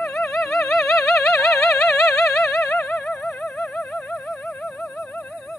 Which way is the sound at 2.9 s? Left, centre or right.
Centre.